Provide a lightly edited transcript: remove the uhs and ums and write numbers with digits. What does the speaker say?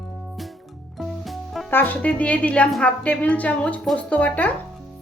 তার সাথে দিয়ে দিলাম হাফ টেবিল চামচ পোস্ত বাটা।